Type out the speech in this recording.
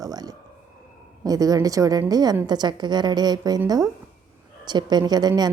ఇదిగోండి చూడండి ఎంత చక్కగా రెడీ అయిపోయిందో. చెప్పాను కదండి.